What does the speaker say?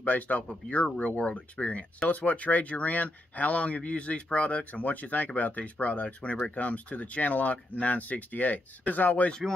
Based off of your real world experience. Tell us what trade you're in, how long you've used these products, and what you think about these products whenever it comes to the Channellock 968s. As always, if you